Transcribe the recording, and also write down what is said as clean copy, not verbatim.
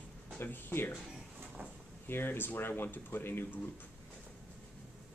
of here. Here is where I want to put a new group.